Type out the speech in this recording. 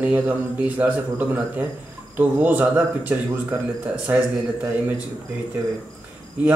नहीं है तो हम DSLR से फ़ोटो बनाते हैं तो वो ज़्यादा पिक्चर यूज़ कर लेता है, साइज़ ले लेता है इमेज भेजते हुए। ये।